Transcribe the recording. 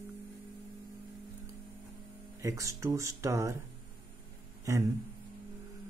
X2 star n.